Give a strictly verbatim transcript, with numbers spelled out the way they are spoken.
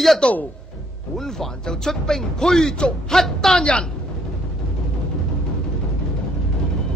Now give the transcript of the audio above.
一度，本藩就出兵驅逐契丹人。